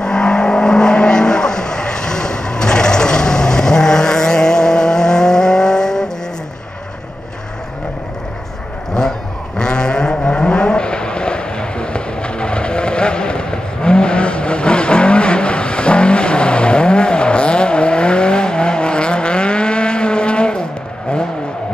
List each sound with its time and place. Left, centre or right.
0.0 s vehicle: centre
9.6 s vehicle: centre